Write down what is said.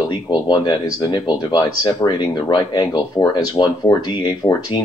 Equal 1, that is the nipple divide separating the right angle 4 as 1 4 DA 14.